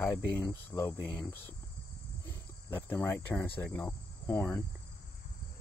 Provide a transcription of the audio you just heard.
High beams, low beams, left and right turn signal, horn.